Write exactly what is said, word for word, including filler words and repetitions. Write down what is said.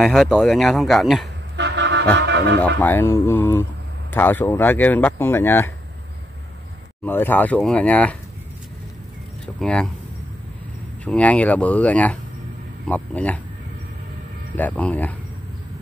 Này hơi tối cả nhà thông cảm nha. Rồi, để mình ọt máy tháo xuống ra kia mình bắt luôn cả nhà. Mới tháo xuống cả nhà. Sụt ngang. Sụt ngang như là bự cả nhà. Mập cả nhà. Đẹp không cả nhà.